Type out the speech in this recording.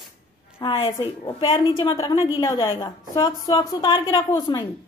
हाँ ऐसे ही, वो पैर नीचे मत रखना, गीला हो जाएगा। सॉक्स उतार के रखो उसमें ही।